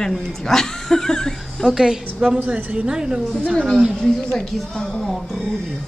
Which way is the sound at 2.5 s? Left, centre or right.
Right.